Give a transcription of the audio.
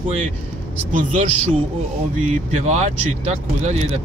koje sponzorišu ovi pjevači i tako dalje, da.